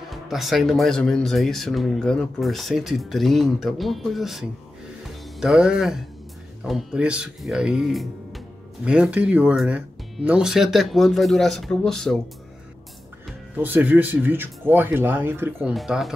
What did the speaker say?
Tá saindo mais ou menos aí, se eu não me engano, por 130, alguma coisa assim. Então é um preço que aí bem anterior, né? Não sei até quando vai durar essa promoção. Então você viu esse vídeo, corre lá, entre em contato.